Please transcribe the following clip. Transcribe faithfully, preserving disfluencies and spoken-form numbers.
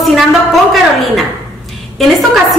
Cocinando con Carolina. En esta ocasión